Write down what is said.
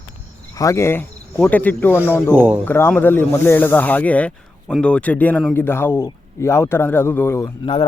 ಹಾಗೆ ಕೋಟೆತಿಟ್ಟು ಅನ್ನೋ ಒಂದು ಗ್ರಾಮದಲ್ಲಿ ಮೊದಲೇ ಹೇಳಿದ ಹಾಗೆ ಒಂದು ಚಡ್ಡಿಯನ್ನು ನುಂಗಿದ್ದ ಹಾವು ಯಾವ ಥರ ಅಂದರೆ ಅದು ನಾಗರ.